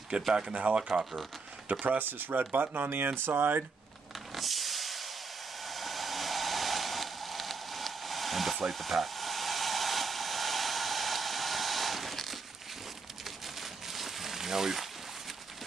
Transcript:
Get back in the helicopter. Depress this red button on the inside and deflate the pack. Now we've